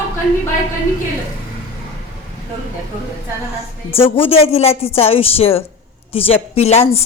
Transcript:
लोकांनी, बायकांनी केलं. करू द्या, करू द्या, चालत असते. जगू द्या तिला तिचं आयुष्य तिच्या पिलांस.